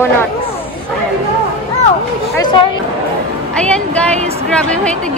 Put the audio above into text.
Donuts. Ayan. Ay, sorry. Ayan guys, grabe may.